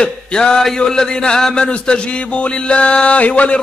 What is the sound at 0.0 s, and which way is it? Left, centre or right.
Speech, centre.